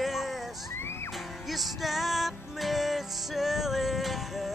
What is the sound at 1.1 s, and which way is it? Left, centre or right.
Music, centre.